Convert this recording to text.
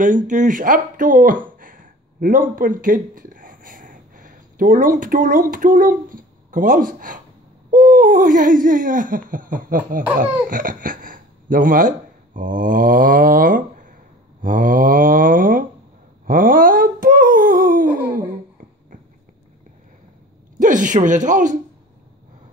Lenk dich ab, du Lumpenkind. Du Lump, du Lump, du Lump. Komm raus. Oh, ja, ja, ja. Nochmal. Oh, oh, oh, buh. Da ist es schon wieder draußen.